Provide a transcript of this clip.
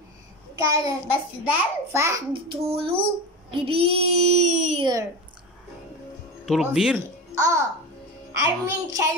كان بس ده الفهد طوله كبير. طوله كبير. آه، عارف مين شال؟